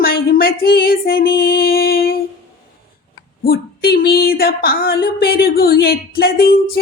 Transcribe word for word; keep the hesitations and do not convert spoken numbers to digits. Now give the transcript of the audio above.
మహిమ చేసెనే. ఉట్టి మీద పాలు పెరుగు ఎట్ల దించె.